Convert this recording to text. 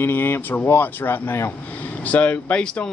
Any amps or watts right now. So based on